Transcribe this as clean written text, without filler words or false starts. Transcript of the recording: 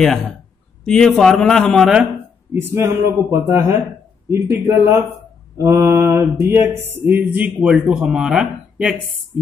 है। तो ये फार्मूला हमारा इसमें हम लोग को पता है integral of dx is equal to हमारा x।